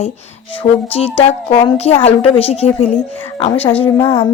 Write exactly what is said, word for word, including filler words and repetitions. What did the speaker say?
সবজিটা কম খেয়ে আলুটা বেশি খেয়ে ফেলি। আমার শাশুড়ি মা, আমি।